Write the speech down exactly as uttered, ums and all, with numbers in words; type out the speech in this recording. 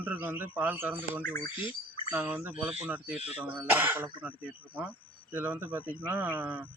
கன்றுக்கு வந்து பால் கறந்து கொண்டு ஊற்றி நாங்கள் வந்து பொழப்பு நடத்திக்கிட்டு இருக்கோங்க. எல்லோரும் பொழப்பு நடத்திக்கிட்டு இருக்கோம். இதில் வந்து பார்த்திங்கன்னா.